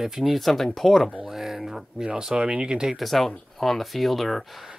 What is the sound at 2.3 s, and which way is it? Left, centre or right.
Speech, right.